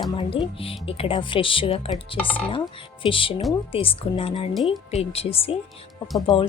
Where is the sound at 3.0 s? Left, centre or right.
Centre.